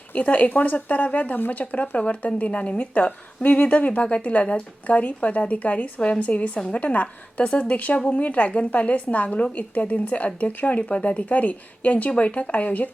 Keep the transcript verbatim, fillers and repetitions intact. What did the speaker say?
इथं एकोणसत्तराव्या धम्मचक्र प्रवर्तन दिनानिमित्त विविध विभागातील अधिकारी, पदाधिकारी, स्वयंसेवी संघटना तसंच दीक्षाभूमी, ड्रॅगन पॅलेस, नागलोक इत्यादींचे अध्यक्ष आणि पदाधिकारी यांची बैठक आयोजित.